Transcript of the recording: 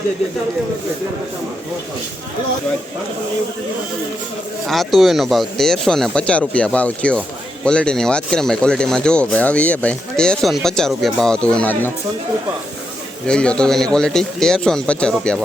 આ તુવેરનો ભાવ 1350 રૂપિયા ભાવ થયો. ક્વોલિટીની વાત કરીએ ભાઈ, ક્વોલિટીમાં જુઓ ભાઈ, આવી એ ભાઈ 1350 રૂપિયા ભાવ તુવેરનો આજનો. જોઈ લો તુવેરની ક્વોલિટી, 1350 રૂપિયા ભાવ.